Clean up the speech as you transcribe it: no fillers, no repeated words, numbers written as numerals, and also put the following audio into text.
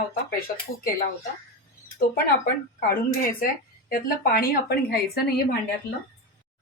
होता, pressure cook केला होता, तो पण आपण काढून घ्यायचा आहे. यातलं पाणी आपण घ्यायचं नाही आहे भांड्यातलं.